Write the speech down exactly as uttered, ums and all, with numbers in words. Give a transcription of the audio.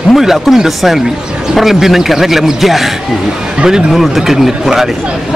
Muy la commune de Saint-Louis, problème bi nañ ko régler mu jeex. Mbalit mënul dëkk ak nit pour aller.